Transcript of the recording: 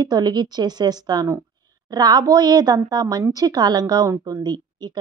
తొలగిచ్చేసేస్తాను. రాబోయేదంతా మంచి కాలంగా ఉంటుంది. ఇక.